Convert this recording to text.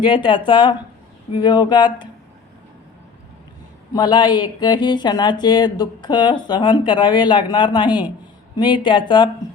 म्हणजे त्याच्या वियोगात मला एकही क्षणाचे दुःख सहन करावे लागणार नाही. मी त्याचा.